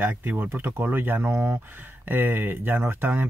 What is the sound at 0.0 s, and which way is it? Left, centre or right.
Speech, right.